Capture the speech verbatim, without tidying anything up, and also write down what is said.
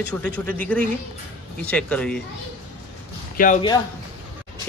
छोटे छोटे दिख रही है, ये चेक करो। ये क्या हो गया?